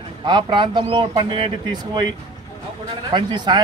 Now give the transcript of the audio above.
ఆ ప్రాంతంలో పండినేటి తీసుకుపోయి పంచి సాయం.